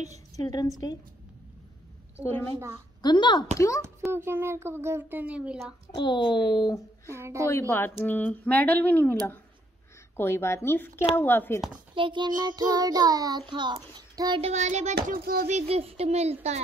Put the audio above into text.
Children's day school में? गंदा। क्यों? क्योंकि मेरे को गिफ्ट नहीं मिला। ओ कोई बात नहीं, मेडल भी नहीं मिला, कोई बात नहीं। क्या हुआ फिर? लेकिन मैं थर्ड आया था। थर्ड वाले बच्चों को भी गिफ्ट मिलता है।